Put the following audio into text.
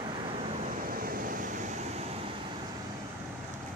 (no speech)